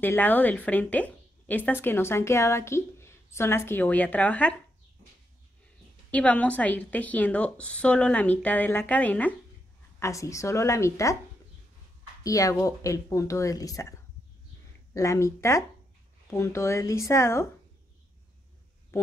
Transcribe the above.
Del lado del frente, estas que nos han quedado aquí son las que yo voy a trabajar. Y vamos a ir tejiendo solo la mitad de la cadena, así, solo la mitad, y hago el punto deslizado. La mitad, punto deslizado,